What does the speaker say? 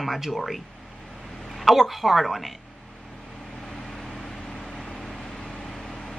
My jewelry. I work hard on it.